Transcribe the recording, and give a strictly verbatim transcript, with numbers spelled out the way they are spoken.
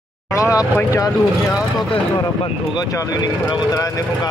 आप वहीं चालू हो गया तो तो थोड़ा बंद होगा, चालू ही नहीं हो रहा बता रहा है। देखो।